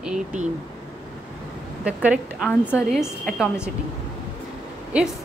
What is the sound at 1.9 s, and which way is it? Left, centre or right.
A woman's voice, centre.